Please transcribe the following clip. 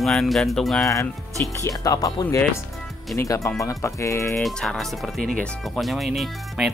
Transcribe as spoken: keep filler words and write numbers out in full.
Gantungan ciki atau apapun guys. Ini gampang banget pakai cara seperti ini guys. Pokoknya mah ini.